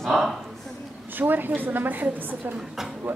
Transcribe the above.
ها؟ مش هو رح يوصل لمرحلة الصفر.